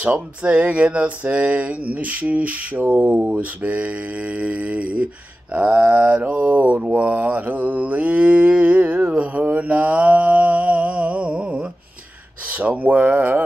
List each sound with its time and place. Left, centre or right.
0.0 s mantra: centre